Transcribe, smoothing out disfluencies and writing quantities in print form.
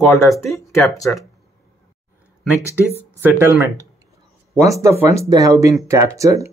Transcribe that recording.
called as the capture. Next is settlement. Once the funds they have been captured,